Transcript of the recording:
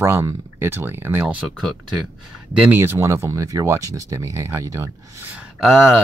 From Italy, and they also cook too. Demi is one of them. If you're watching this, Demi, hey, how you doing?